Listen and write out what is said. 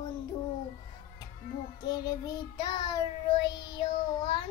বন্ধু, বুকের ভিতর রইও।